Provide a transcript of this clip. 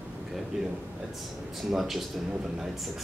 Okay. You know, it's not just an overnight success.